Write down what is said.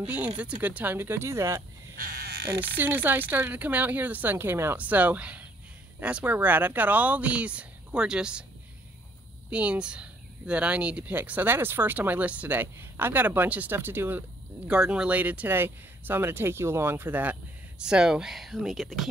Beans, it's a good time to go do that. And as soon as I started to come out here, the sun came out. So that's where we're at. I've got all these gorgeous beans that I need to pick. So that is first on my list today. I've got a bunch of stuff to do garden related today, so I'm going to take you along for that. So let me get the